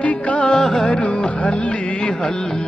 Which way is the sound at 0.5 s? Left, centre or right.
Centre.